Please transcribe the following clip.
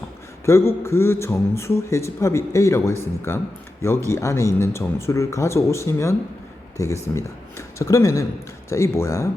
결국 그 정수 해집합이 A라고 했으니까 여기 안에 있는 정수를 가져오시면 되겠습니다. 자, 그러면은 자, 이 뭐야?